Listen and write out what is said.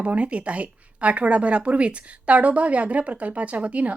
राबवण्यात येत आहे. आठवडाभरापूर्वीच ताडोबा व्याघ्र प्रकल्पाच्या वतीनं.